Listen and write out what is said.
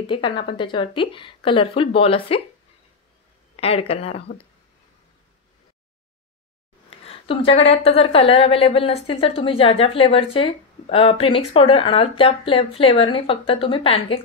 घेते, कारण आपण त्याच्यावरती कलरफुल बॉल असे ॲड करणार आहोत. तुमच्याकडे आता जर कलर अवेलेबल नसतील तर तुम्ही ज्या ज्या फ्लेवरचे प्रीमिक्स पावडर आणाल त्या फ्लेवरने फक्त तुम्ही पॅनकेक.